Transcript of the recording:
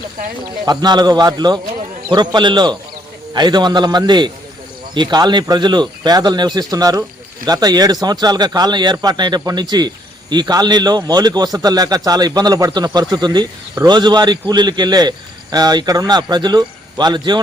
14వ వార్డులో కురప్పల్లిలో 500 మంది ఈ కాలనీ ప్రజలు పేదలు నివసిస్తున్నారు. గత 7 సంవత్సరాలుగా కాలనీ ఏర్పాటైనప్పటి నుంచి ఈ కాలనీలో మౌలిక వసతులు లేక చాలా ఇబ్బందులు పడుతున్న పరిస్థితి ఉంది. రోజువారీ కూలీలకు వెళ్ళే ఇక్కడ ఉన్న ప్రజలు వాళ్ళ జీవన